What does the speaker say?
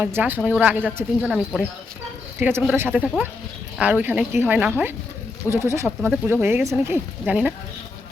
যা সবাই ওরা আগে যাচ্ছে তিনজন, আমি পরে। ঠিক আছে বন্ধুরা, সাথে থাকো। আর ওইখানে কি হয় না হয়, পুজো টুজো সব তোমাদের পুজো হয়ে গেছে নাকি জানি না।